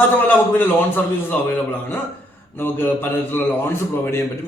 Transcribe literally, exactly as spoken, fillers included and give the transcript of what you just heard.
മാത്രമല്ല, നമുക്ക് പിന്നെ loan services available ആണ്. നമുക്ക് പലതരത്തിലുള്ള ലോൺസ് പ്രൊവൈഡ് ചെയ്യാൻ പറ്റും.